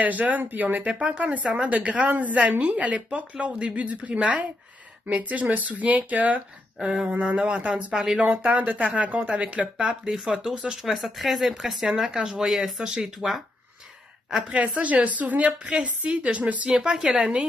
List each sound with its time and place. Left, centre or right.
0.0 s speech: right
0.9 s speech: right
6.8 s speech: centre
7.1 s speech: right
8.3 s speech: right
10.0 s speech: centre
14.5 s speech: right
16.8 s speech: centre